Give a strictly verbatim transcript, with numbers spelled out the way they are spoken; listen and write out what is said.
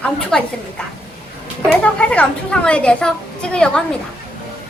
암초가 있습니까? 그래서 회색 암초상어에 대해서 찍으려고 합니다.